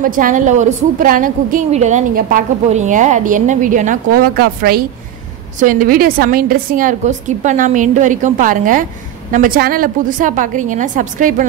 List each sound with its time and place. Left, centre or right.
0.0 s a woman's voice: right